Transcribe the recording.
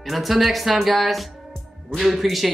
And until next time, guys, really appreciate